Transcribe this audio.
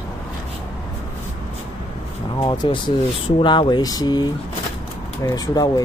然后这个是苏拉维西，对，苏拉维。